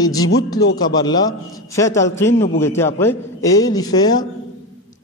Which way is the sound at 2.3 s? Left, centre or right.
Left.